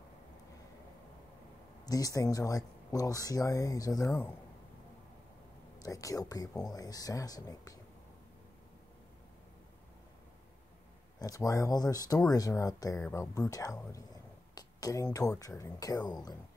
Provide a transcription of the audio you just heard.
These things are like little CIAs of their own. They kill people, they assassinate people. That's why all their stories are out there about brutality and getting tortured and killed and